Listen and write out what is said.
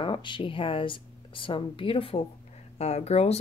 She has some beautiful girls.